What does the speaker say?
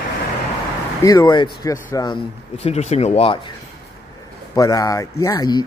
Either way, it's just, it's interesting to watch. But yeah,